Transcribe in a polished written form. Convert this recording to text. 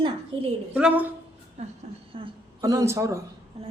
ಇಲ್ಲಿ ಇಲ್ಲಿ. ಇಲ್ಲಮ್ಮ. ಹಾಂ ಹಾಂ ಹಾಂ. 11,000.